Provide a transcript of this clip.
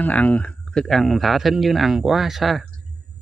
Ăn thức ăn thả thính với nó ăn quá xa.